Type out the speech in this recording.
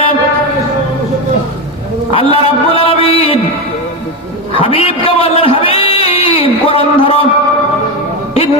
আল্লাহ রাব্বুল আলামিন হাবিবকে বললেন, হাবিব, কোরআন ধরো।